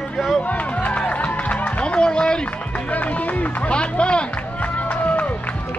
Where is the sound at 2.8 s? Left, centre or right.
Left.